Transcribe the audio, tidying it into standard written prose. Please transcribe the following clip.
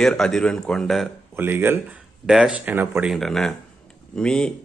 உயர் அதிர்வெண் கொண்ட ஒலிகள் டேஷ் எனப்படுகின்றன. மீ.